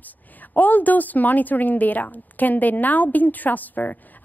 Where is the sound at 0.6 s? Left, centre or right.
Left.